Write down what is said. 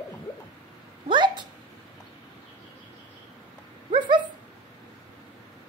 What? Ruff, ruff.